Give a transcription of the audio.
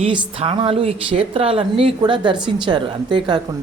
ఈ స్థానాలు, ఈ క్షేత్రాలన్నీ కూడా దర్శించారు. అంతేకాకుండా.